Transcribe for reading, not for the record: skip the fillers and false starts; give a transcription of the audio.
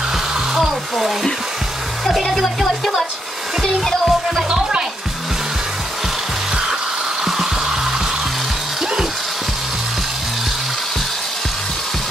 Oh boy. Okay, not too much, too much, too much. You're getting it all over my. All right.